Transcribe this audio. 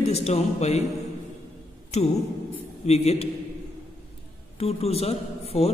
This term by 2, we get 2 2s are 4.